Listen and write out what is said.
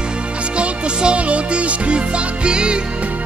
Ascolto solo dischi funky.